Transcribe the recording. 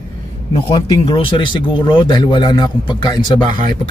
No, konting grocery siguro dahil wala na akong pagkain sa bahay.